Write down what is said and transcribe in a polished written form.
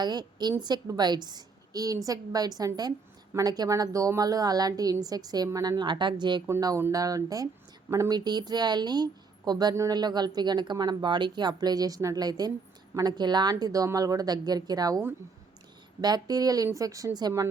అలాగే insect bytes. ఈ insect bytes అంటే మనకేమైనా దోమలు అలాంటి ఇన్సెక్ట్స్ ఏం మనల్ని అటాక్ చేయకుండా ఉండాలంటే మనం ఈ టీ ట్రీ ఆయిల్ని కొబ్బరి నూనెలో కలిపి కనుక మన బాడీకి అప్లై చేసినట్లయితే మనకి ఎలాంటి దోమలు కూడా దగ్గరికి రావు. బ్యాక్టీరియల్ ఇన్ఫెక్షన్స్ ఏమన్నా.